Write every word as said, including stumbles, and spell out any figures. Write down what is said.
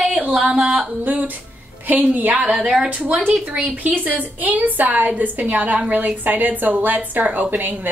Llama Loot Piñata. There are twenty-three pieces inside this piñata. I'm really excited, so let's start opening this.